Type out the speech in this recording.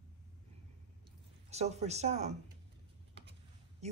So for some, you